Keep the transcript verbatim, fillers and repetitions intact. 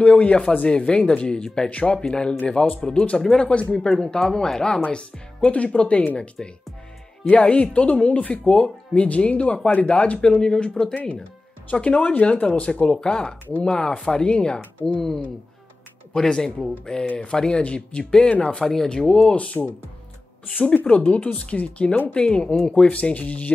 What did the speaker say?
Eu ia fazer venda de, de pet shop, né, levar os produtos, a primeira coisa que me perguntavam era: ah, mas quanto de proteína que tem? E aí todo mundo ficou medindo a qualidade pelo nível de proteína. Só que não adianta você colocar uma farinha, um, por exemplo, é, farinha de, de pena, farinha de osso, subprodutos que, que não tem um coeficiente de